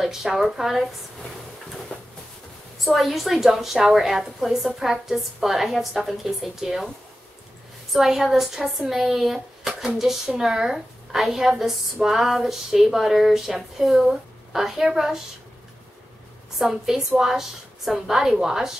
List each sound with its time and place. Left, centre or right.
0.0 s speech: centre
1.9 s a sound: left
2.8 s a woman's voice: centre
7.9 s speech: centre
16.5 s speech: centre